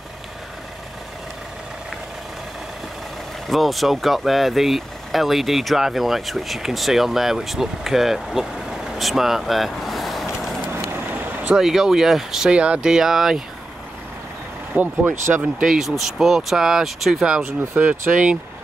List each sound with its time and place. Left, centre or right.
3.4 s speech: centre
11.5 s speech: centre
12.4 s speech: centre
14.8 s speech: right
15.6 s speech: centre
17.6 s speech: right